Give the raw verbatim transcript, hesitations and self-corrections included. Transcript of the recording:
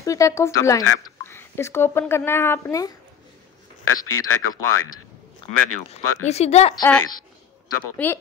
P Tech of Blind, इसको open करना है आपने। S P Tech of Blind. Menu button. ये सीधा Space. Double. ये।